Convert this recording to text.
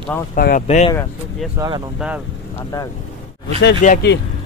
Vamos para a Beira, só que essa hora não dá andar. Vocês de aqui?